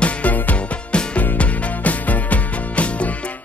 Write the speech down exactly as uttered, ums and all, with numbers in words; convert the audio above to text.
(no speech)